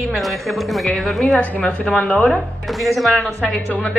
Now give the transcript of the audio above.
Y me lo dejé porque me quedé dormida, así que me lo estoy tomando ahora. Este fin de semana nos ha hecho una